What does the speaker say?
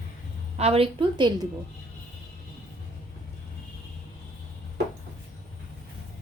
আবার একটু তেল দিব।